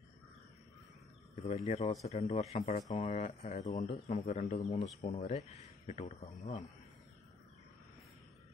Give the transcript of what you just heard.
ഇത് വലിയ റോസ് 2 വർഷം പഴക്കമായതുകൊണ്ട് നമുക്ക് 2-3 സ്പൂൺ വരെ ഇട്ട് കൊടുക്കാവുന്നതാണ്.